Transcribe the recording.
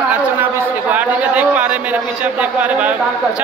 अर्चना भी गुवाहाटी में देख पा रहे हैं, मेरे पीछे आप देख पा रहे हैं।